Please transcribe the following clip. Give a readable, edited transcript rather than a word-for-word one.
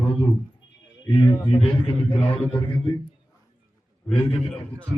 రోజు ఈ వేదిక మీదకి రావడం జరిగింది. వేదిక మీద.